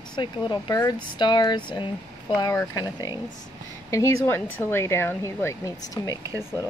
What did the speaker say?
It's like little birds, stars, and flower kind of things. And he's wanting to lay down. He like needs to make his little